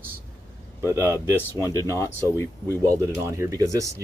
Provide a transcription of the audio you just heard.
But this one did not, so we welded it on here because this,